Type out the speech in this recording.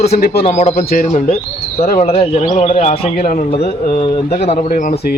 President ഇപ്പോൾ നമ്മോടൊപ്പം ചേരുന്നുണ്ട്. സാറേ, ജനങ്ങൾ വളരെ ആശങ്കയിലാണുള്ളത്. എന്തൊക്കെ നടപടികളാണ്?